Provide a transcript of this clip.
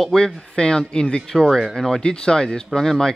What we've found in Victoria, and I did say this, but I'm going to make